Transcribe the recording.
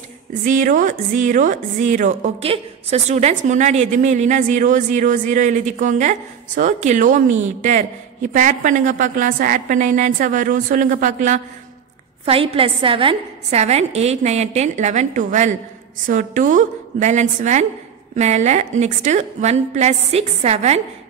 0 0 0. Okay, so students, முன்னாடி எதுவுமே இல்லைன்னா 0 0 0 எழுதிக்கோங்க. So kilometre. இப்போ ஆட் பண்ணுங்க பார்க்கலாம். ஸோ ஆட் பண்ண என்ன ஆன்சர் வரும் சொல்லுங்க பார்க்கலாம். 5 plus 7 7 8 9 10 11 12. So 2 balance 1 மேலே. Next 1 plus 6 7.